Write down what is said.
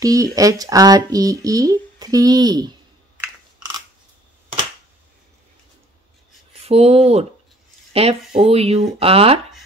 THREE 3, 4, FOUR।